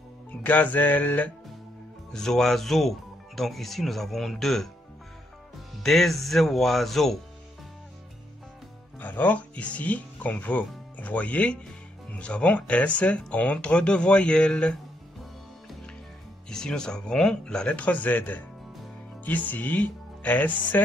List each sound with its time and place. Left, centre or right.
0.4 s music: left
2.1 s speech: centre
5.8 s speech: centre
9.0 s speech: left
16.4 s speech: centre
19.2 s music: left